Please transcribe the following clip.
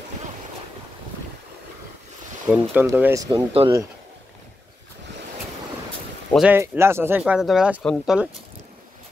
Kuntol to guys, kuntol. Unsay last, unsay kuan to last, kuntol.